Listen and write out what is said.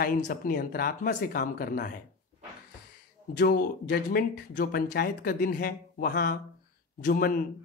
अपनी अंतरात्मा से काम करना है। जो जजमेंट, जो पंचायत का दिन है, वहाँ जुम्मन।